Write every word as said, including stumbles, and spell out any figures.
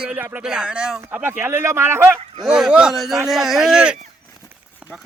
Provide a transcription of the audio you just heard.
લઈ લો આપણે પેલા. આપણા ઘેર લઈ લો મારા હો. એ, લઈ જાઓ લે, એ.